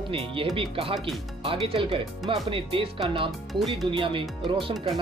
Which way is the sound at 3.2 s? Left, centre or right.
Centre.